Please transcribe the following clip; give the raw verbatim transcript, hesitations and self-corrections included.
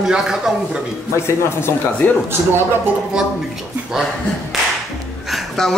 Nomear cada um pra mim. Mas isso aí não é função do caseiro? Você não abre a boca pra falar comigo, já, tá? Tá.